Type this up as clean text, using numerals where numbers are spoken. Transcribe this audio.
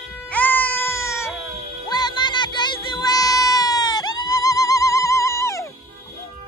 We mana Daisy we.